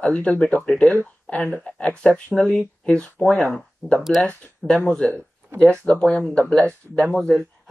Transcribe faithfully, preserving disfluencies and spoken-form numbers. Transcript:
A little bit of detail, and exceptionally his poem, The Blessed Damozel. Yes, the poem, The Blessed Damozel.